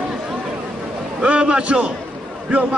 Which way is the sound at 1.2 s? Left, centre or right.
Right.